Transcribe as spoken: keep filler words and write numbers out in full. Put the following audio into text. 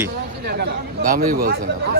দামই বলছে না।